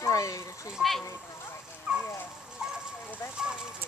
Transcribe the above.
Afraid if she's afraid. Yeah. Well, that's why we did.